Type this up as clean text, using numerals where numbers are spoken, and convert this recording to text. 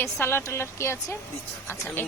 Salad টালাড কি আছে? আচ্ছা।